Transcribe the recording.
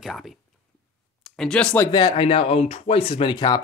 Copy. And just like that, I now own twice as many copies.